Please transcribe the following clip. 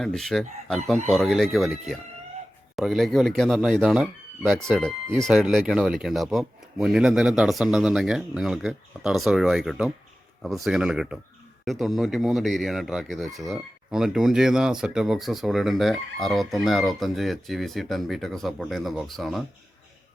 Dish അല്പം പുറകിലേക്ക് വലിക്കുക. പുറകിലേക്ക് വലിക്കുക എന്ന് പറഞ്ഞാൽ ഇതാണ് ബാക്ക് സൈഡ്, ഈ സൈഡിലേക്കാണ് വലിക്കേണ്ടത്. അപ്പോൾ മുന്നിൽ എന്തെങ്കിലും തടസ്സം ഉണ്ടെന്നുണ്ടെങ്കിൽ നിങ്ങൾക്ക് തടസ്സം ഒഴിവായി കിട്ടും. അപ്പോൾ സിഗ്നൽ കിട്ടും. ഇത് 93 ഡിഗ്രിയാണ് ട്രാക്ക് ചെയ്ത് വെച്ചത്. നമ്മൾ ട്യൂൺ ചെയ്യുന്ന സെറ്റ് ബോക്സ് സോളിഡിന്റെ 6165 HEVC 10 ബീറ്റൊക്കെ സപ്പോർട്ട് ചെയ്യുന്ന ബോക്സാണ്.